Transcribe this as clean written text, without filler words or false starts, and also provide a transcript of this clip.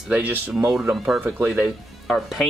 They just molded them perfectly. They are painted.